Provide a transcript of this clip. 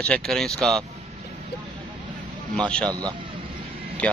Check करें इसका आप, माशाअल्लाह। क्या।